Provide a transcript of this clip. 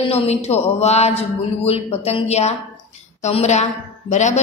મીઠો અવાજ, બુલબુલ, પતંગિયા, તમરા, બરાબર.